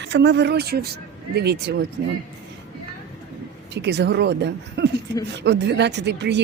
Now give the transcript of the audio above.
Сама вирощую, дивіться, от, ну, тільки з города. О 12 приїхала.